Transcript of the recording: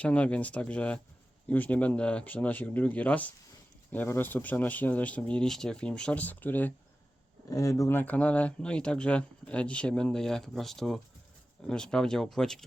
Więc także już nie będę przenosił drugi raz. Ja po prostu przenosiłem, zresztą widzieliście film Shorts, który był na kanale. No i także dzisiaj będę je po prostu sprawdział płeć,